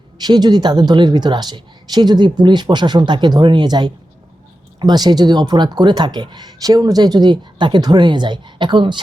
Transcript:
সেই যদি তাদের দলের ভিতরে আসে, সেই যদি পুলিশ প্রশাসন তাকে ধরে নিয়ে যায় বা সে যদি অপরাধ করে থাকে, সে অনুযায়ী যদি তাকে ধরে নিয়ে যায়, এখন।